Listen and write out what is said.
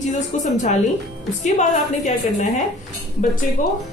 चीजें उसको समझा ली। उसके बाद आपने क्या करना है, बच्चे को।